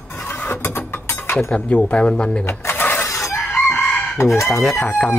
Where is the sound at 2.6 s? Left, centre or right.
Left.